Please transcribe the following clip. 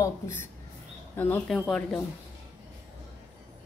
Óculos. Eu não tenho cordão.